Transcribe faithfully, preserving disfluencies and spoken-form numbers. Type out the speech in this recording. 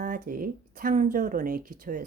가지 창조론에 기초해서.